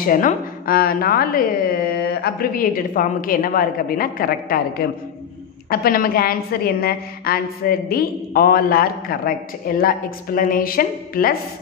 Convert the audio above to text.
நாலு அப்ரிவியேட்டட் ஃபார்முக்கு என்னவா இருக்குது அப்படின்னா கரெக்டாக இருக்குது. அப்போ நமக்கு ஆன்சர் என்ன? Answer D, all are correct. எல்லா எக்ஸ்பிளனேஷன் ப்ளஸ்.